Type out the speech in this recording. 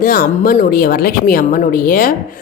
அம்மனுடைய வரலட்சுமி அம்மனுடைய.